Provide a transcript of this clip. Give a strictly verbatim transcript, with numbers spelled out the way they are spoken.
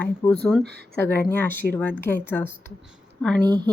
पुजून सगळ्यांनी आशीर्वाद घ्यायचा असतो. आणि.